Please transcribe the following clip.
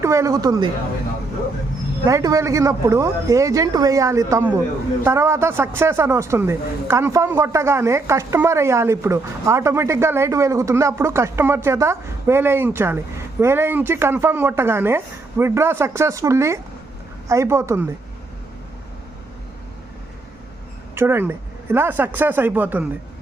వెలుగుతుంది. Light వెలిగినప్పుడు agent వేయాలి thumb. తర్వాత సక్సెస్ అని వస్తుంది. కన్ఫర్మ్ కొట్టగానే కస్టమర్ వేయాలి. ఇప్పుడు ఆటోమేటిక్గా లైట్ వెలుగుతుంది. అప్పుడు కస్టమర్ చేత వేలేయించాలి. వేలేయించి కన్ఫర్మ్ కొట్టగానే విత్డ్రా సక్సెస్ఫుల్లీ అయిపోతుంది. చూడండి, ఇలా సక్సెస్ అయిపోతుంది.